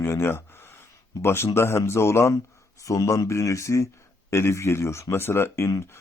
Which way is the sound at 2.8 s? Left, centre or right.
Left.